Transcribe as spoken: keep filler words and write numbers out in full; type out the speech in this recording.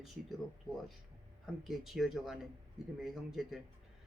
수 있도록 도와주고 함께 지어져가는 믿음의 형제들.